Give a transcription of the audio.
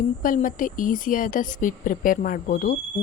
Simple ಮತ್ತು ಈಸಿಯಾದ sweet prepare ಮಾಡ್ಬೋದು.